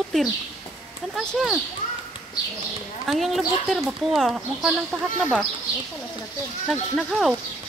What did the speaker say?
Lubutir. Ano siya? Ang iyang lubutir ba puwa? Mukha ng pahak na ba? Naghaw.